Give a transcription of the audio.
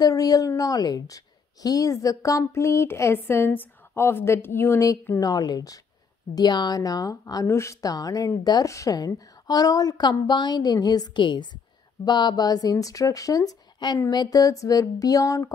The real knowledge. He is the complete essence of that unique knowledge. Dhyana, Anushthan and Darshan are all combined in his case. Baba's instructions and methods were beyond